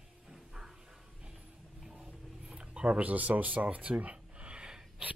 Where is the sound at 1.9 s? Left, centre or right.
Right.